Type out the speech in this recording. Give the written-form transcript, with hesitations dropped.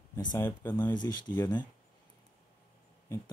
Nessa época não existia, né? Então,